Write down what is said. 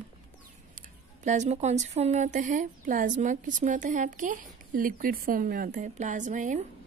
Plasma कौन से form में होता है? प्लाज्मा किस में होता है आपके? लिक्विड फॉर्म में होता है। Plasma in.